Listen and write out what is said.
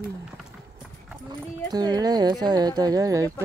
둘, 넷, 여섯, 여덟, 열, 열두.